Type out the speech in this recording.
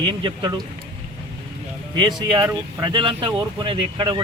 ఏం చెప్తాడు కేసీఆర్? ప్రజలంతా కోరుకునేది ఎక్కడ కూడా.